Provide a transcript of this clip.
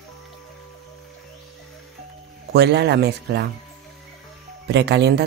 Cuela la mezcla. Precalienta